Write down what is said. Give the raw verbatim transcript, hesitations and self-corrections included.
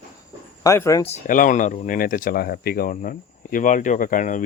Hi friends, ఎలా ఉన్నారు? నేనైతే చాలా హ్యాపీగా ఉన్నాను. ఇవాళ ఒక.